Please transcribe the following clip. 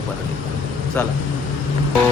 परत एकदा. चला.